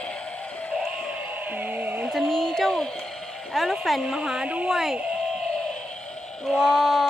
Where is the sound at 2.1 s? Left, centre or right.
Centre.